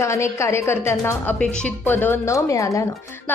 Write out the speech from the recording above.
अनेक कार्यकर्त्यांना अपेक्षित पदं न मिळाल्यानं.